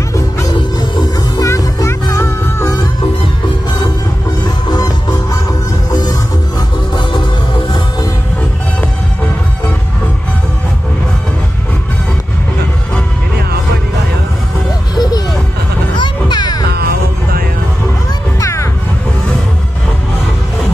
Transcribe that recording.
Ini apa ini Kak ya? Unta. Tahu unta ya. Unta.